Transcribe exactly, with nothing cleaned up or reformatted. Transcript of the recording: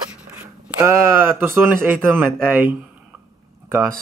Uh, tostones eten met ei, kaas.